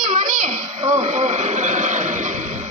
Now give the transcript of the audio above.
Money. Oh.